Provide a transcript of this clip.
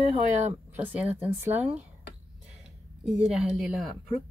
Nu har jag placerat en slang i det här lilla plupp.